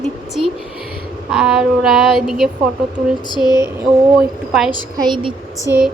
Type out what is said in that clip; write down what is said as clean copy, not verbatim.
দিচ্ছি, আর ওরা এদিকে ফটো তুলছে, ও একটু পায়েস খাইয়ে দিচ্ছে।